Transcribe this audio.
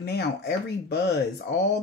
Now, every buzz, all